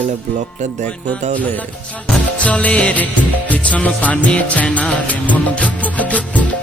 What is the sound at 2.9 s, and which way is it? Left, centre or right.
Music, left.